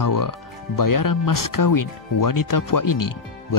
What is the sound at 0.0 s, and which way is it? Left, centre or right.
Speech, left.